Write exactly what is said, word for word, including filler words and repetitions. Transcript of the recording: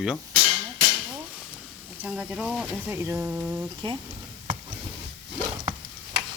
그다음에 마찬가지로 해서 이렇게.